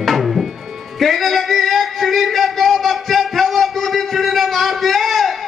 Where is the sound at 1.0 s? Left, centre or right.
Centre.